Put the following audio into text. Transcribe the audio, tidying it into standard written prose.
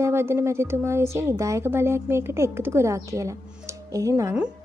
ජයවර්ධන මැතිතුමා විසින් විධායක බලයක් මේකට එකතු කරා කියලා. එහෙනම්.